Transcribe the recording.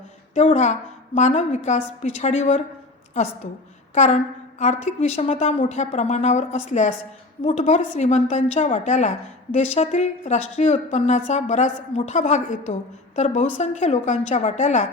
तेवढा मानव विकास पिछाडीवर असतो. कारण आर्थिक विषमता मोठ्या प्रमाणावर असल्यास मुठभर श्रीमंतांच्या वाट्याला देशातील राष्ट्रीय उत्पन्नाचा बराच मोठा भाग येतो, तर बहुसंख्य लोकांच्या वाट्याला.